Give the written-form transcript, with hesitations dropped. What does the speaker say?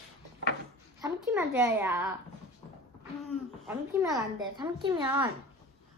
삼키면 돼요. 삼키면 안 돼. 삼키면.